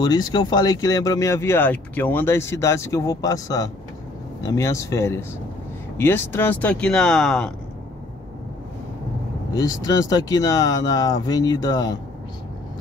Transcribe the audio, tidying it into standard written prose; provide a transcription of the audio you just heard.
Por isso que eu falei que lembra a minha viagem, porque é uma das cidades que eu vou passar nas minhas férias. E esse trânsito aqui na avenida.